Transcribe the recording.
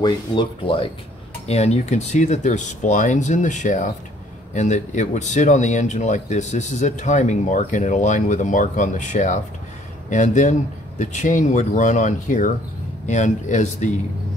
Weight looked like. And you can see that there's splines in the shaft and that it would sit on the engine like this. This is a timing mark and it aligned with a mark on the shaft. And then the chain would run on here, and as the